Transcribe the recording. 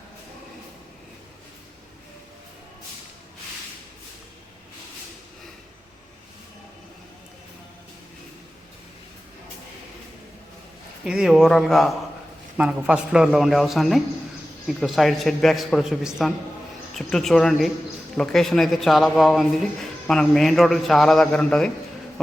ఇది ఓవరాల్గా మనకు ఫస్ట్ ఫ్లోర్లో ఉండే హౌస్ అండి. మీకు side set backs కూడా చూపిస్తాను. చుట్టూ చూడండి, లొకేషన్ అయితే చాలా బాగుంది. మనకు మెయిన్ రోడ్డుకి చాలా దగ్గర ఉంటుంది.